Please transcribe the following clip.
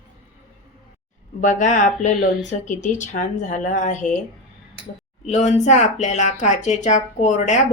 बघा, आपलं लोणचं किती छान झालं आहे. लोणचं आपल्याला काचेच्या कोरड्या.